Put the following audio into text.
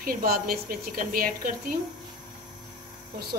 फिर बाद में इसमें चिकन भी ऐड करती हूँ। और।